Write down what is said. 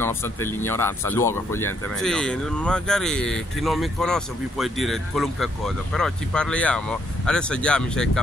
Nonostante l'ignoranza, luogo accogliente meglio. Sì, magari chi non mi conosce vi può dire qualunque cosa, però ci parliamo, adesso già mi c'è.